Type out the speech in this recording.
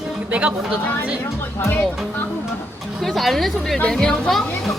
내가 먼저 잤지? 어. 그래서 알레 소리를 내면서.